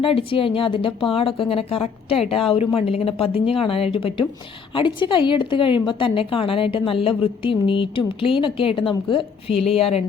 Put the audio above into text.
അടിച്ചു കഴിഞ്ഞാൽ അതിന്റെ പാടൊക്കെ ഇങ്ങനെ കറക്റ്റായിട്ട് ആ ഒരു മണ്ണിൽ ഇങ്ങനെ പതിഞ്ഞ് കാണാനായിട്ട് പറ്റും. അടിച്ച് കൈയെടുത്ത് കഴിയുമ്പോൾ തന്നെ കാണാനായിട്ട് നല്ല വൃത്തിയും നീറ്റും ക്ലീനൊക്കെ ആയിട്ട് നമുക്ക് ഫീൽ ചെയ്യാറുണ്ട്.